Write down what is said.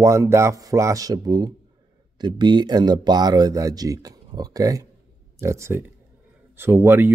Want that Flashabou to be in the bottom of that jig, okay? That's it. So what do you